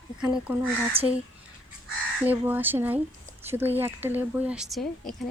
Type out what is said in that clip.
এখানে কোনো গাছেই লেবু আসে নাই, শুধু এই একটা লেবুই আসছে। এখানে।